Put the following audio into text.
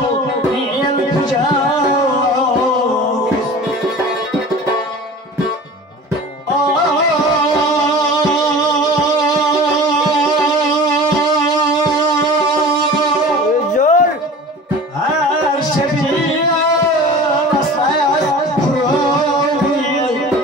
El کجاست؟ هر شبی.